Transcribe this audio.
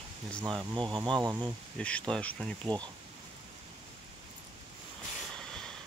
Не знаю, много-мало, но я считаю, что неплохо.